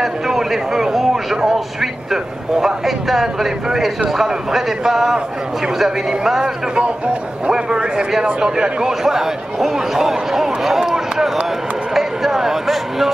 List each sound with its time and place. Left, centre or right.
0.0 s a man's voice: centre
9.0 s a man's voice: centre
11.9 s a sound: centre